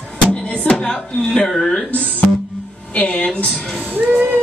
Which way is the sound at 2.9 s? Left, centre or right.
Left.